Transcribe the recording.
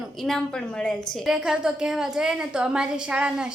ઇનામ પણ મળેલ છે. ખરેખર તો કહેવા જઈએ ને તો અમારી શાળાના.